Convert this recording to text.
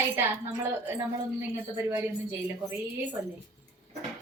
ആയിട്ടാ നമ്മളൊന്നും ഇങ്ങനത്തെ പരിപാടിയൊന്നും ചെയ്യില്ല, കൊറേ കൊല്ലായി.